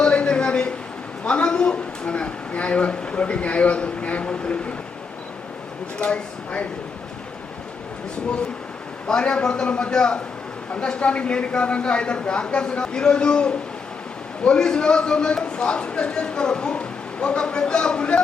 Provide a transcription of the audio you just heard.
అయితే కానీ మనము మన తోటి న్యాయమూర్తులకి good life and dispose. భార్యాభర్తల మధ్య అండర్స్టాండింగ్ లేని కారణంగా ఐదర్ బ్యాంకర్స్, ఈరోజు పోలీస్ వ్యవస్థ ఉన్న ఫాల్స్ ప్రెస్టేజ్ కొరకు ఒక పెద్ద బుల్లెట్.